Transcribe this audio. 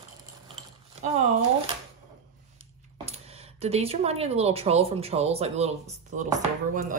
Oh. Do these remind you of the little troll from Trolls? Like the little silver one?